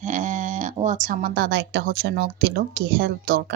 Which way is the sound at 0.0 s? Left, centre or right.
Right.